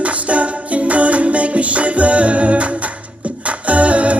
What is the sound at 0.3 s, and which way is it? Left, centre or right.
Music, right.